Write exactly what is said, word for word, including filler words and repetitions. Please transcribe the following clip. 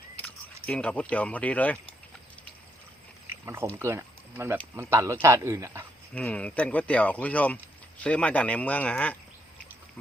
กินกับก๋วยเตี๋ยวพอดีเลย มันขมเกินอ่ะ มันแบบมันตัดรสชาติอื่นอ่ะ อืมเส้นก๋วยเตี๋ยวอะคุณผู้ชม ซื้อมาจากในเมืองอะฮะ